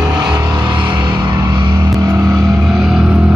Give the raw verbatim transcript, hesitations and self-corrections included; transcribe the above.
(no speech)